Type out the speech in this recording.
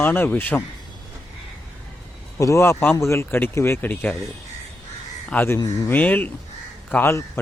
விஷம். பொதுவாக பாம்புகள் கடிக்கவே கடிக்காது. அது மேல் கால்.